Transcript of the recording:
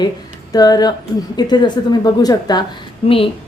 तर इथे जसं तुम्ही बघू शकता, मी.